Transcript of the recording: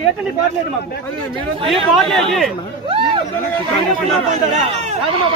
ఏంటండి పాటలేదు మాకు? ఈ పాటలు ఏంటి? మీరు కొంటారా?